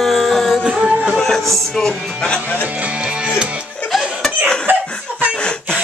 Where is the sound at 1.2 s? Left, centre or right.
Centre.